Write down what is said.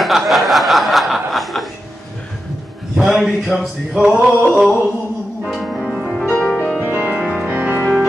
Young becomes the old.